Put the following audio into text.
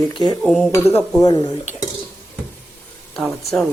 ഇതിലേക്ക് 9 കപ്പ് വെള്ളം ഒഴിക്കാം. തിളച്ച വെള്ളം.